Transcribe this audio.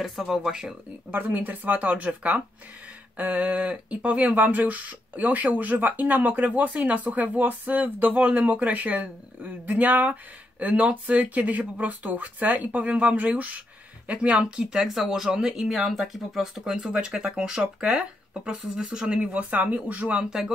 Interesował właśnie, bardzo mnie interesowała ta odżywka. I powiem Wam, że już ją się używa i na mokre włosy, i na suche włosy w dowolnym okresie dnia, nocy, kiedy się po prostu chce. I powiem Wam, że już jak miałam kitek założony i miałam taki po prostu końcóweczkę, taką szopkę, po prostu z wysuszonymi włosami, użyłam tego.